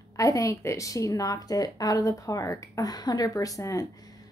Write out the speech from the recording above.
I think that she knocked it out of the park 100%.